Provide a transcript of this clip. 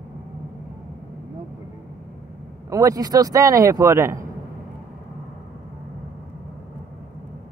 Nobody. And what you still standing here for then?